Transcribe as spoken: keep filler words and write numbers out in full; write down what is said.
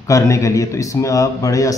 करने के लिए। तो इसमें आप बड़े।